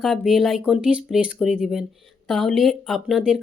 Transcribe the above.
Bell আইকনটি press করে দিবেন, তাহলে আপনাদের।